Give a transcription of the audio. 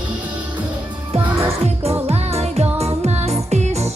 То наш Миколай до нас.